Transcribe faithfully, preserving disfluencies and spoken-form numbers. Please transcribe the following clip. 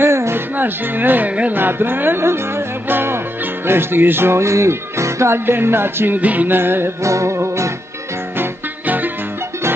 Να σε λατρεύω, μες στη ζωή καλέ να κινδυνεύω.